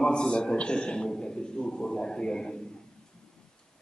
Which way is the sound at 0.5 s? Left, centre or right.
Left.